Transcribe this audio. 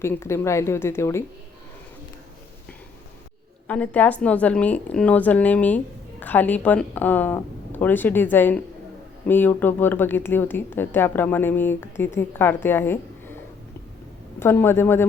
Cream राहिली होती तेवढी. आणि त्याच नोझलने मी खाली पण थोडीशी डिझाईन मी यूट्यूबवर बघितली होती, तर त्याप्रमाणे मी तिथे काढते आहे. पण मध्ये मध्ये.